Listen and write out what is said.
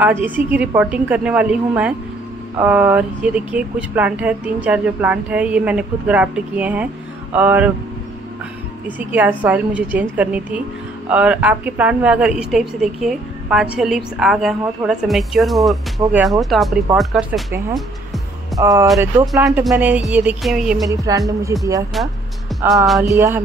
आज इसी की रिपोर्टिंग करने वाली हूँ मैं। और ये देखिए कुछ प्लांट है, 3-4 जो प्लांट है ये मैंने खुद ग्राफ्ट किए हैं और इसी की आज सॉइल मुझे चेंज करनी थी। और आपके प्लांट में अगर इस टाइप से देखिए 5-6 लीव्स आ गए हों, थोड़ा सा मैच्योर हो गया हो तो आप रिपोर्ट कर सकते हैं। और 2 प्लांट मैंने ये देखिए, ये मेरी फ्रेंड ने मुझे दिया था, लिया है।